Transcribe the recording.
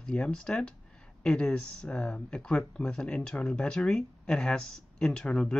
The EmStat. It is equipped with an internal battery. It has internal